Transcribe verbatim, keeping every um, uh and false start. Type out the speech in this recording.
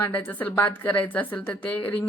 मांडायचं असेल, बाद करायचं असेल तर ते रिंग.